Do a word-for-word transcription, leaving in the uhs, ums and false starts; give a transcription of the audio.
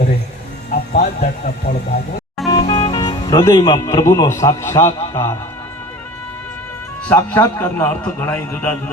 કરે. આ પાંચ જાતના ફળ ભાગવત. હૃદયમાં પ્રભુનો સાક્ષાત્કાર. સાક્ષાત્કારના અર્થ ઘણા જુદા જુદા.